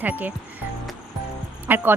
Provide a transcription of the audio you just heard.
থাকে। আর।